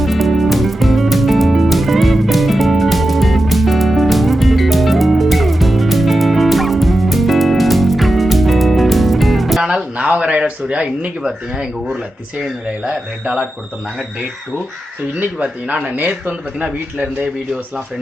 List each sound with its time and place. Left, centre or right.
0.0 s music: centre
9.6 s a sound: centre
12.8 s speech: centre
15.2 s speech: right